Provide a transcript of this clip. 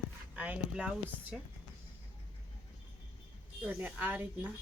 આ એનું બ્લાઉઝ છે અને આ રીતના.